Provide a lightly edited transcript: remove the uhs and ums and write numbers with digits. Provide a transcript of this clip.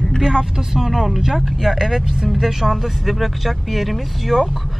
Bir hafta sonra olacak. Ya evet, bizim bir de şu anda sizi bırakacak bir yerimiz yok.